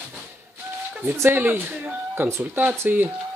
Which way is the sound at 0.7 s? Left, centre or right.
Right.